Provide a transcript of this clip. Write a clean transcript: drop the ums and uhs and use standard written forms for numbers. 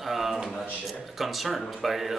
concerned by